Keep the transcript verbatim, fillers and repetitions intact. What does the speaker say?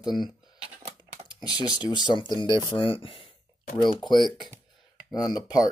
Let's just do something different real quick. On the part.